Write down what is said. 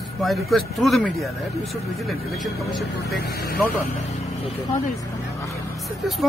My request through the media that you should vigilant. Election Commission to take note on that. Okay. So there's no